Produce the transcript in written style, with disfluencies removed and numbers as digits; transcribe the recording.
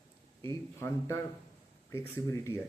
এই ফান্ডটার ফ্লেক্সিবিলিটি আছে।